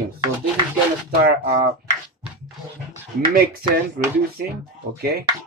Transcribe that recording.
So this is gonna start mixing, reducing, okay?